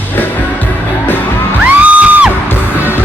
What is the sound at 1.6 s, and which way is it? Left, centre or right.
Music, right.